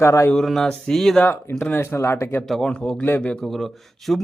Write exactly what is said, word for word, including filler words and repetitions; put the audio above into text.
ಇವ್ರನ್ನ ಸೀದಾ ಇಂಟರ್ನ್ಯಾಷನಲ್ ಆಟಕ್ಕೆ ತಗೊಂಡು ಹೋಗಲೇಬೇಕು ಗುರು. ಶುಭ್.